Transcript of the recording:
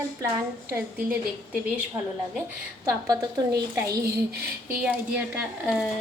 Plant দিলে দেখতে বেশ ভালো লাগে, তো আপাতত নেই, তাই এই আইডিয়াটা।